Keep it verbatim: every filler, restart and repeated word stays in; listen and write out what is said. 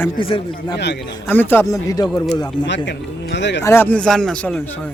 পিছের পিছনে আপনি- আমি তো আপনার ভিডিও করবো যে আপনাকে। আরে আপনি যান না, চলেন চলেন।